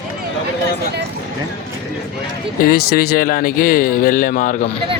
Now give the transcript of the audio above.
ఇది శ్రీశైలానికి వెళ్ళే మార్గం.